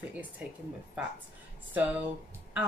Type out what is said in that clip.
It is taken with fat. So.